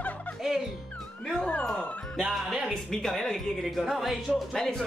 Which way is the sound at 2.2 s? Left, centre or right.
Centre.